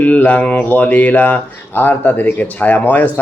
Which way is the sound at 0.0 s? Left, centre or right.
Left.